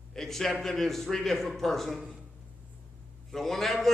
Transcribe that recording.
Except it is three different persons. So whenever